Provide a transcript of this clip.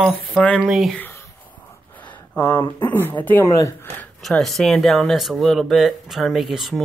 Finally, I think I'm gonna try to sand down this a little bit, try to make it smooth.